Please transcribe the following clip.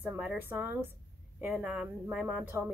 Some letter songs, and my mom told me.